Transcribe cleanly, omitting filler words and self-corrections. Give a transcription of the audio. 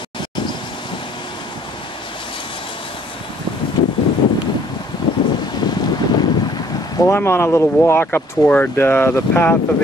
Well, I'm on a little walk up toward the path of